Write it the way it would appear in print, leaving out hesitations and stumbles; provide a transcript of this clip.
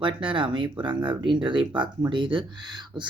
Partner அமைய போகிறாங்க அப்படின்றதை பார்க்க முடியுது.